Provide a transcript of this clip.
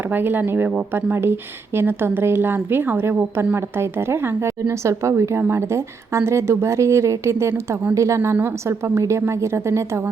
ಪರವಾಗಿಲ್ಲ, ನೀವೇ ಓಪನ್ ಮಾಡಿ, ಏನೂ ತೊಂದರೆ ಇಲ್ಲ ಅಂದ್ವಿ. ಅವರೇ ಓಪನ್ ಮಾಡ್ತಾ ಇದ್ದಾರೆ. ಹಾಗಾಗಿ ಇನ್ನೂ ಸ್ವಲ್ಪ ವೀಡಿಯೋ ಮಾಡಿದೆ. ಅಂದರೆ ದುಬಾರಿ ರೇಟಿಂದೇನು ತಗೊಂಡಿಲ್ಲ ನಾನು, ಸ್ವಲ್ಪ ಮೀಡಿಯಮ್ ಆಗಿರೋದನ್ನೇ ತಗೊಂಡು.